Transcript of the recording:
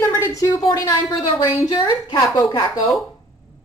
Number to 249 for the Rangers, Kaapo Kakko.